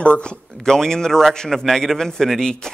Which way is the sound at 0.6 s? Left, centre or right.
Centre.